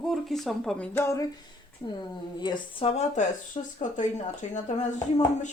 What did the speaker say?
Ogórki, są pomidory, jest sałata, jest wszystko, to inaczej. Natomiast zimą my